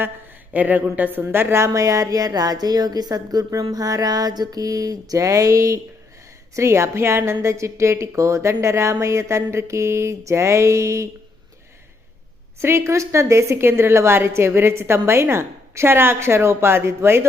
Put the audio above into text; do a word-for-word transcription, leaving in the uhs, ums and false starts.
ఎర్రగుంట సుందర్రామయార్య రాజయోగి సద్గురు బ్రహ్మరాజుకి జై. శ్రీ అభయానంద చిట్టేటి కోదండరామయ్య తండ్రికి జై. శ్రీకృష్ణ దేశికేంద్రుల వారిచే విరచితంబైన క్షరాక్షరోపాధి ద్వైత.